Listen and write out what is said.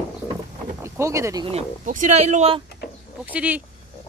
이 고기들이 그냥. 복실아 일로 와. 복실이.